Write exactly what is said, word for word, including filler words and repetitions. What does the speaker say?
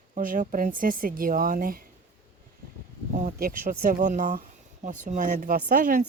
Уже у принцеси Діани. От, якщо це вона. Ось у мене два саджанці.